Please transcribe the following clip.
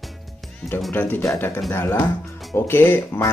Mudah-mudahan tidak ada kendala. Oke,